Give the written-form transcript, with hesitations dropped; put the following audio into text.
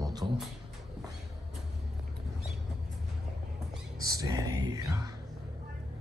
Stand here.